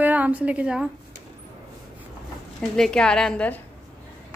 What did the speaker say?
आराम से लेके जा, लेके आ रहा है अंदर।